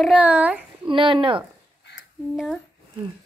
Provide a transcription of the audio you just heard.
र. न न. न.